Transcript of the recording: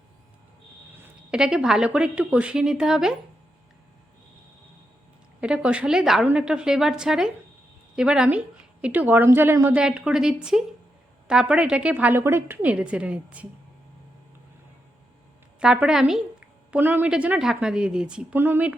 এটাকে ভালো করে একটু কষিয়ে নিতে হবে। এটা কষালে দারুণ একটা ফ্লেভার ছাড়ে। এবার আমি একটু গরম জলের মধ্যে অ্যাড করে দিচ্ছি। তারপরে এটাকে ভালো করে একটু নেড়ে চেড়ে নিচ্ছি। তারপরে আমি 15 মিনিটের জন্য ঢাকনা দিয়ে দিয়েছি। 15 মিনিট।